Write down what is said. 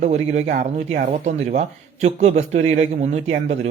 ഒരു കിലോയ്ക്ക് 661 രൂപ. ചുക്ക് ബെസ്റ്റ് ഒരു കിലോയ്ക്ക് 350 രൂപ.